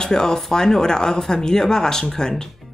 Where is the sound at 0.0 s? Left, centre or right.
Centre.